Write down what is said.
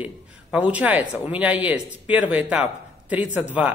Получается, у меня есть первый этап 32.